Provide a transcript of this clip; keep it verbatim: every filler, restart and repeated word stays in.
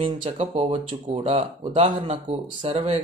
కనిపించకపోవచ్చు కూడా. ఉదాహరణకు శరవేగ.